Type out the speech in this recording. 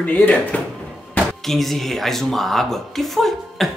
Torneira. R$ 15 uma água. Que foi?